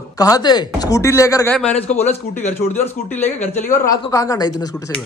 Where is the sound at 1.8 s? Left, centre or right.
Centre.